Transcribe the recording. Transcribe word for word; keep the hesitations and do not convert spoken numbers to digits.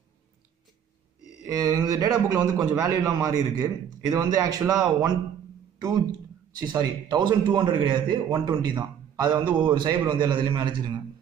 இந்த டேட்டா புக்கில் வந்து கொஞ்சம் வேல்யூலாம் மாறி இருக்குது. இது வந்து ஆக்சுவலாக one two C sorry thousand two hundred கிடையாது, ஒன் டுவெண்ட்டி தான். அதை வந்து ஒவ்வொரு சைபர் வந்து எல்லாத்துலேயுமே அழைச்சிருங்க.